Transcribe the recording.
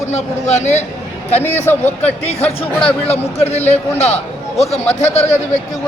ఉన్నప్పుడు కానీ కనీసం ఒక్క టీ ఖర్చు కూడా వీళ్ళ ముగ్గురిది లేకుండా ఒక మధ్యతరగతి వ్యక్తి.